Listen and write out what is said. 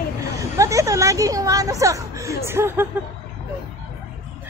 Ba't ito laging umano sa.